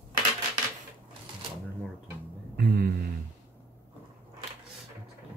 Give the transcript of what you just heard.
마늘 마라톤인데.